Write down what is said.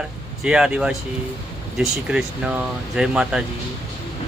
જય આદિવાસી, જય શ્રી કૃષ્ણ, જય માતાજી.